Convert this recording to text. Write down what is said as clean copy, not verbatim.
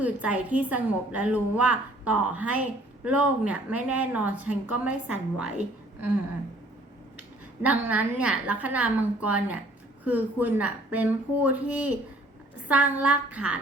คือใจที่สงบและรู้ว่าต่อให้โลกเนี่ยไม่แน่นอนฉันก็ไม่สั่นไหว ดังนั้นเนี่ยลัคนามังกรเนี่ยคือคุณอะเป็นผู้ที่ สร้างรากฐาน